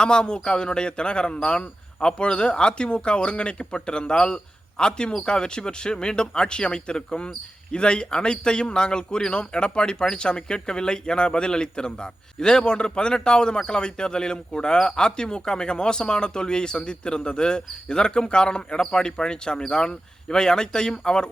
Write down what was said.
அமமுகவினுடைய தினகரன் தான். அப்பொழுது அதிமுக ஒருங்கிணைக்கப்பட்டிருந்தால் அதிமுக வெற்றி பெற்று மீண்டும் ஆட்சி அமைத்திருக்கும். இதை அனைத்தையும் நாங்கள் கூறினோம், எடப்பாடி பழனிசாமி கேட்கவில்லை என பதிலளித்திருந்தார். இதேபோன்று 18வது மக்களவைத் தேர்தலிலும் கூட அதிமுக மிக மோசமான தோல்வியை சந்தித்திருந்தது. இதற்கும் காரணம் எடப்பாடி பழனிசாமி தான். இவை அனைத்தையும் அவர்